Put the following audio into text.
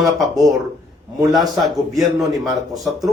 Mga pabor mula sa gobyerno ni Marcos sa